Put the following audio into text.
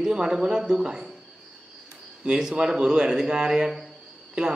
මට ගොඩක් දුකයි. මිනිස්සු මට බොරු වැරදිකාරයෙක් කියලා.